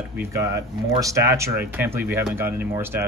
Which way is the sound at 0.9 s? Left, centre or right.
Centre.